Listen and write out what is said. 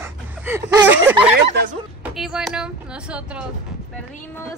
Dos vueltas. Y bueno, nosotros perdimos.